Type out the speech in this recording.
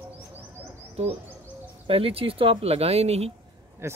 तो पहली चीज़ तो आप लगाएं नहीं।